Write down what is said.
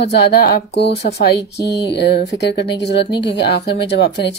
ज़्यादा आपको सफाई की फ़िक्र करने की ज़रूरत नहीं, क्योंकि आखिर में जब आप फिनिशिंग।